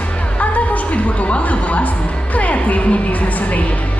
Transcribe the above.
А також підготували власні креативні бізнес-ідеї.